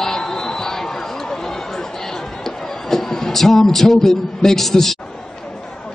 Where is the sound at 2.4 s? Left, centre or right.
Centre.